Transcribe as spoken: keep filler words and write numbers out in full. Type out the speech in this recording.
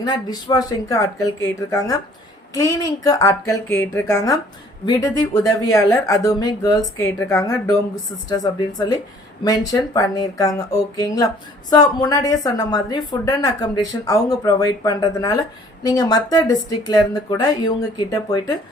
Dish வாஷிங்க்கு ஆட்கள் கேட்டிருக்காங்க, க்ளீனிங்க்கு ஆட்கள் கேட்டிருக்காங்க, விடுதி உதவியாளர் அதுவுமே கேர்ள்ஸ் கேட்டிருக்காங்க. டோம் சிஸ்டர்ஸ் அப்படின்னு சொல்லி மென்ஷன் பண்ணியிருக்காங்க, ஓகேங்களா? ஸோ முன்னாடியே சொன்ன மாதிரி food and accommodation அவங்க ப்ரொவைட் பண்ணுறதுனால நீங்கள் மற்ற டிஸ்ட்ரிக்ட்லேருந்து கூட இவங்க கிட்ட போயிட்டு.